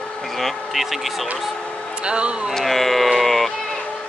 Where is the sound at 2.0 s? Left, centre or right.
Right.